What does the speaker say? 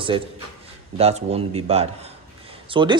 That won't be bad. So this